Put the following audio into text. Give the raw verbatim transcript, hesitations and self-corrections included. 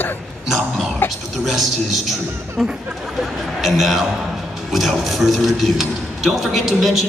Not Mars, but the rest is true. And now, without further ado, Don't forget to mention.